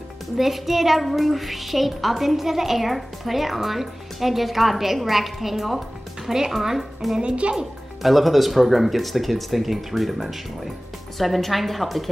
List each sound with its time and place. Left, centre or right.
0.4 s a child's voice: centre
7.2 s a child's voice: right
8.0 s a child's voice: centre